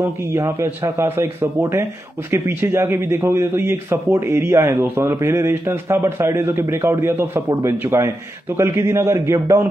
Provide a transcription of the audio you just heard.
कि यहाँ पे अच्छा खासा एक सपोर्ट है, उसके पीछे जाके भी देखोगे तो ये एक सपोर्ट एरिया है दोस्तों। मतलब पहले रेजिस्टेंस था बट साइडवेज होकर ब्रेकआउट दिया तो अब सपोर्ट बन चुका है। तो कल के दिन अगर गैप डाउन